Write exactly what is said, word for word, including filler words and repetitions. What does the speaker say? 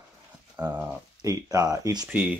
uh, eight, uh, H P.